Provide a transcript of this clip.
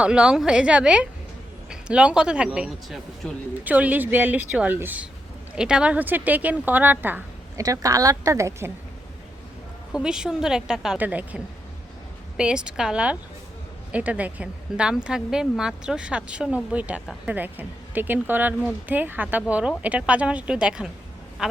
Long হয়ে যাবে। Long কত থাকবে? লং হচ্ছে আপনার 40। 40, 42, 44। এটা আবার হচ্ছে টেকেন করাটা। এটার কালারটা দেখেন, খুবই সুন্দর একটা কালার দেখেন, পেস্ট কালার। এটা দেখেন, দাম থাকবে মাত্র 790 টাকা। এটা দেখেন, টেকেন করার মধ্যে হাতা বড়। এটার পাজামাটা একটু দেখান।